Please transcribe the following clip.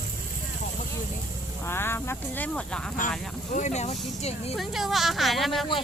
ของเมื่อคืนนี้ มากินได้หมดละอาหารอ่ะ เฮ้ยแมวมากินเก่งนี่ คุณชื่อว่าอาหารนะมันกิน